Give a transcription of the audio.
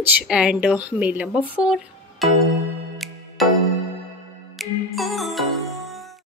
And meal number 4.